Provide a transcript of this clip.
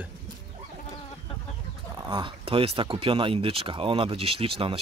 A, to jest ta kupiona indyczka. Ona będzie śliczna, ona